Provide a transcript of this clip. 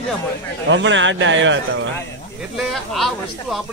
હમણાં આડા આવ્યા હતા. એટલે આ વસ્તુ આપણે.